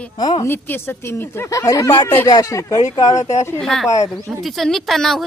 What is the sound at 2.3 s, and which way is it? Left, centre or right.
Speech, left.